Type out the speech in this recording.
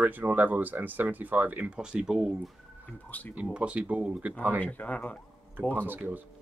Original levels and 75 impossible. Impossible. Impossible. Good punning. Check it out, look. Good pun skills.